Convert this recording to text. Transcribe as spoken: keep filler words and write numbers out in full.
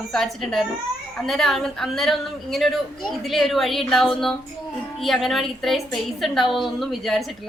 സംസാരിച്ചിട്ടുണ്ടായിരുന്നു. അന്നേരം അങ്ങ- അന്നേരം ഒന്നും ഇങ്ങനെ ഒരു ഇതിലെ ഒരു വഴി ഉണ്ടാവുന്നോ, ഈ- ഈ അംഗനവാടിക്ക് ഇത്രയും സ്പേസ് ഉണ്ടാവുമെന്നൊന്നും വിചാരിച്ചിട്ടില്ല.